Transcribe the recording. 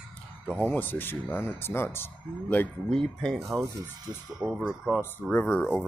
The homeless issue, man, it's nuts. Like, we paint houses just over across the river over.